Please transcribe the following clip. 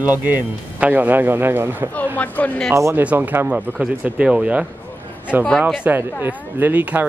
Log in. Hang on, hang on, hang on. Oh my goodness. I want this on camera because it's a deal, yeah? So Ralph said if Lily carries